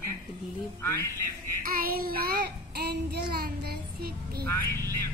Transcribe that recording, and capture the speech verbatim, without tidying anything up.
I live I live in Jalandhar city.